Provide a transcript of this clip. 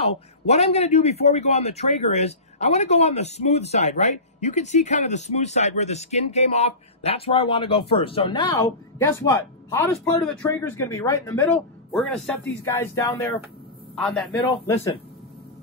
What I'm going to do before we go on the Traeger is I want to go on the smooth side, right? You can see kind of the smooth side where the skin came off. That's where I want to go first. So now, guess what? Hottest part of the Traeger is going to be right in the middle. We're going to set these guys down there on that middle. Listen.